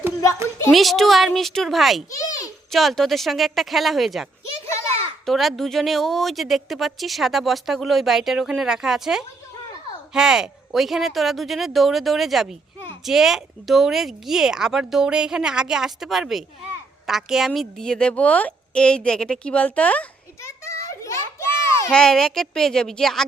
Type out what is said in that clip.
মিষ্টু আর মিষ্টুর ভাই, চল তোদের সঙ্গে একটা খেলা হয়ে যাক। তোরা দুজনে ওই যে দেখতে পাচ্ছিস সাদা বস্তাগুলো ওই বাড়িটার ওখানে রাখা আছে, হ্যাঁ ওইখানে তোরা দুজনে দৌড়ে দৌড়ে যাবি। যে দৌড়ে গিয়ে আবার দৌড়ে এখানে আগে আসতে পারবে তাকে আমি দিয়ে দেব। এই দেখ, এটা কি বলতো? হ্যাঁ, র্যাকেট পেয়ে যাবি। যে।